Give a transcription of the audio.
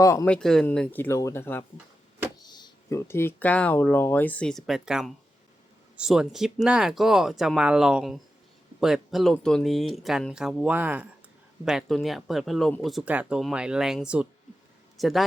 ก็ไม่เกิน 1 กิโลนะครับ อยู่ที่ 948 กรัม ส่วนคลิปหน้าก็จะมาลองเปิดพัดลมตัวนี้กันครับว่าแบตตัวเนี้ยเปิดพัดลมโอซุกะตัวใหม่แรงสุด จะได้